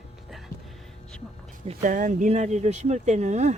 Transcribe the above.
일단 심어볼게요. 일단 미나리를 심을 때는.